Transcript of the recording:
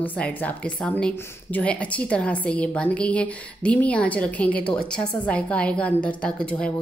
Sides आपके सामने जो है अच्छी तरह से ये बन गई हैं। धीमी आंच रखेंगे तो अच्छा सा जायका आएगा, अंदर तक जो है वो।